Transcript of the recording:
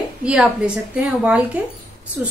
ये आप ले सकते हैं उबाल के।